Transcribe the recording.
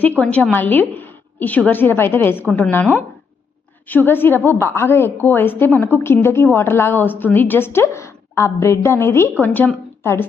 కొంచెం మళ్ళీ ఈ షుగర్ సిరప్ అయితే వేసుకుంటున్నాను. షుగర్ సిరప్ బాగా ఎక్కువ వేస్తే మనకు కిందకి వాటర్ లాగా వస్తుంది. జస్ట్ ఆ బ్రెడ్ అనేది కొంచెం తడి.